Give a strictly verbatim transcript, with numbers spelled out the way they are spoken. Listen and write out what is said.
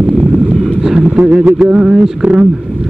Santai aja guys, kram.